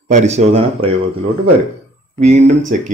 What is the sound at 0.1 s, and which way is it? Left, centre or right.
Speech, right.